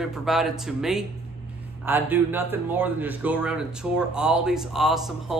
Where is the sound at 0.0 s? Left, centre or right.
Centre.